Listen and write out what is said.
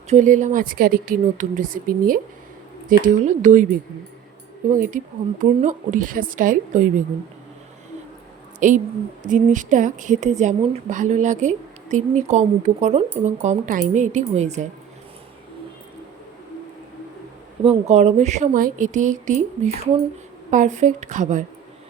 চলে এলাম আজকে আরেকটি নতুন রেসিপি নিয়ে, যেটি হলো দই বেগুন, এবং এটি সম্পূর্ণ উড়িষ্যা স্টাইল দই বেগুন। এই জিনিসটা খেতে যেমন ভালো লাগে, তেমনি কম উপকরণ এবং কম টাইমে এটি হয়ে যায়, এবং গরমের সময় এটি একটি ভীষণ পারফেক্ট খাবার।